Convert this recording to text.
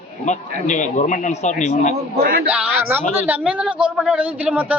ಮತ್ ನೀವು ಗೌರ್ಮೆಂಟ್ ಅನ್ಸೋರ್ ನೀವು. ನಮ್ದು ನಮ್ಮಿಂದನ ಗೌರ್ಮೆಂಟ್ ನಡೆದೈತ್ರಿ ಮತ್ತ.